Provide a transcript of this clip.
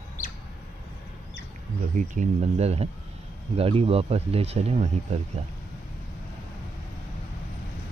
दो ही तीन बंदर हैं, गाड़ी वापस ले चले वहीं पर क्या।